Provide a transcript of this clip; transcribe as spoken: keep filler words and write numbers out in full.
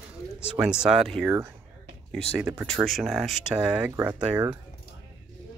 So inside here, you see the Patricia Nash tag right there.